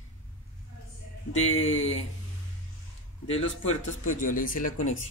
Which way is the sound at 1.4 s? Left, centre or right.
Left.